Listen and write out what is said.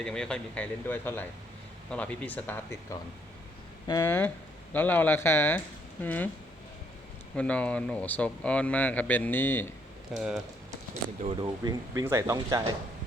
ยังไม่ค่อยมีใครเล่นด้วยเท่าไหร่ ต้องรอพี่ๆ staff ติดก่อน แล้วเราล่ะคะ มานอนโหซบอ้อนมากครับเบนนี่ เธอ ดูดูวิ่งวิ่งใส่ต้องใจ